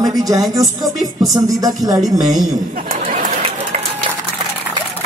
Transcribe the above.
में भी जाएंगे, उसका भी पसंदीदा खिलाड़ी मैं ही हूँ।